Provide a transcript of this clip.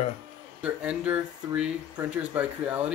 They're Ender 3 printers by Creality.